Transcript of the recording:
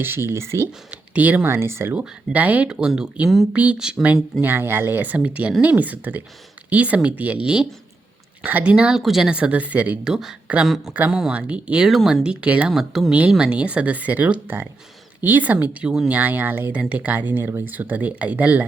ಪರಿಶೀಲಿಸಿ ತೀರ್ಮಾನಿಸಲು ಡಯಟ್ ಒಂದು ಇಂಪೀಚ್ಮೆಂಟ್ ನ್ಯಾಯಾಲಯ ಸಮಿತಿಯನ್ನು ನೇಮಿಸುತ್ತದೆ. ಈ ಸಮಿತಿಯಲ್ಲಿ 14 ಜನ ಸದಸ್ಯರಿದ್ದು, ಕ್ರಮವಾಗಿ 7 ಮಂದಿ ಕೆಳ ಮತ್ತು ಮೇಲ್ಮನೆಯ ಸದಸ್ಯರಿರುತ್ತಾರೆ. ಈ ಸಮಿತಿಯು ನ್ಯಾಯಾಲಯದಂತೆ ಕಾರ್ಯನಿರ್ವಹಿಸುತ್ತದೆ. ಇದಲ್ಲ.